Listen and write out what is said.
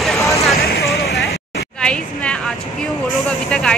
बहुत ज़्यादा शोर हो रहा है। गाइस मैं आ चुकी हूँ, वो लोग अभी तक आए।